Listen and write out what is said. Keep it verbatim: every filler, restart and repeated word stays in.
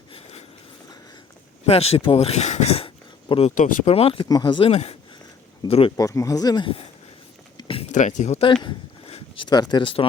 Перший поверх — продуктовий супермаркет, магазини, другий поверх — магазини, третій — готель, четвертий — ресторан.